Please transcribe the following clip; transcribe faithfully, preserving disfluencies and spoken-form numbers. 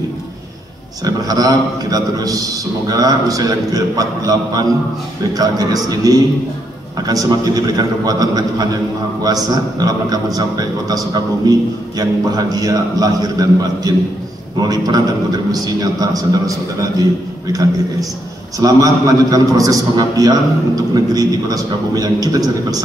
Saya berharap kita terus, semoga usia yang ke empat puluh delapan W K G S ini akan semakin diberikan kekuatan oleh Tuhan Yang Maha Kuasa dalam rangka mencapai Kota Sukabumi yang bahagia lahir dan batin melalui peran dan kontribusi nyata saudara-saudara di W K G S. Selamat melanjutkan proses pengabdian untuk negeri di Kota Sukabumi yang kita cari bersama.